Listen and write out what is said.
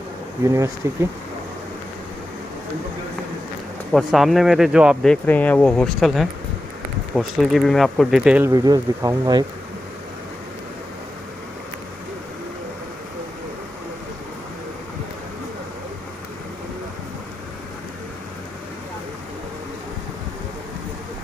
University की। और सामने मेरे जो आप देख रहे हैं वो हॉस्टल है। हॉस्टल की भी मैं आपको डिटेल वीडियोस दिखाऊंगा एक।